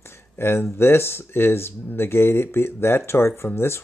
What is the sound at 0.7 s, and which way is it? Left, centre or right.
Speech, left.